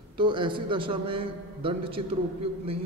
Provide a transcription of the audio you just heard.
तो ऐसी दशा में दंड चित्र उपयुक्त नहीं।